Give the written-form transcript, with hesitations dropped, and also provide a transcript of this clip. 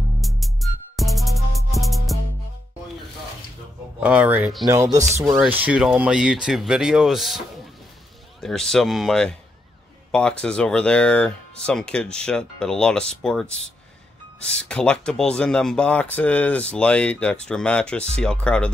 Alright, now this is where I shoot all my YouTube videos. There's some of my boxes over there, some kids shit, but a lot of sports collectibles in them boxes, light, extra mattress. See how crowded